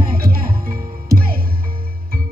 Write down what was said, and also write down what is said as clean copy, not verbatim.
Ya. Hei.